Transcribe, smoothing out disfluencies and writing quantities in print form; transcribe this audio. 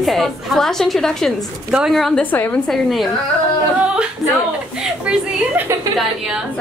Okay, flash introductions. Going around this way, everyone say your name. No. No. Farzeen. Dania.